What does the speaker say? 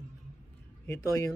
Ito yung